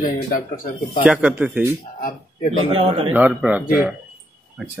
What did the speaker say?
Doctor साहब के पास। क्या करते थे? आप घर पर रहते हैं। अच्छा।